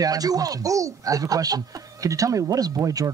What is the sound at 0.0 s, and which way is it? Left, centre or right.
Speech, right.